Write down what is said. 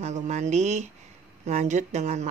Lalu mandi, lanjut dengan.